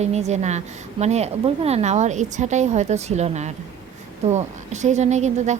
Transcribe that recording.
যে না, মানে বলবো না, নেওয়ার ইচ্ছাটাই হয়তো ছিল না আর। তো সেই জন্যে কিন্তু দেখো।